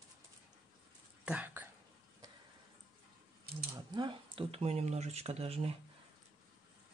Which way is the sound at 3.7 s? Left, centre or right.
Centre.